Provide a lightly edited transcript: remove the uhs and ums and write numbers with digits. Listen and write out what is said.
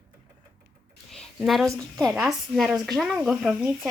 Teraz na rozgrzaną gofrownicę.